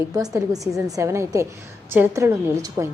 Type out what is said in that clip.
Big boss Telugu season 7 అయితే చరిత్రలో నిలిచిపోయింది.